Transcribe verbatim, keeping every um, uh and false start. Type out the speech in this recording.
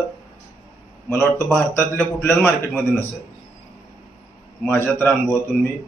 मला वाटतं भारतातल्या कुठल्याच मार्केटमध्ये नसेल, माझ्या तर अनुभवातून मी.